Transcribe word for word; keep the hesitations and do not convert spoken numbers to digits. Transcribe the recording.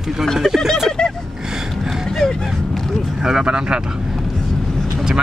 Voy a parar un rato.